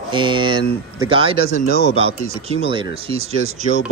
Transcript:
And the guy doesn't know about these accumulators. He's just Joe.